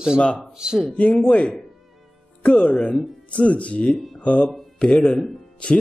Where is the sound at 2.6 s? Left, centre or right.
Left.